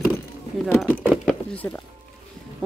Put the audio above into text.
Et là, je sais pas.